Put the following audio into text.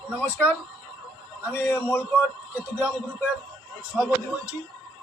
নমস্কার, আমি মলকট কেতুগ্রাম গ্রুপের সভাপতি বলছি।